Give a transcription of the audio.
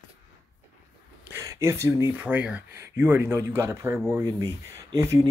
If you need prayer, you already know you got a prayer warrior in me. If you need